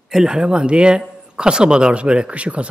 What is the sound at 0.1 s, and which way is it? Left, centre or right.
Speech, centre.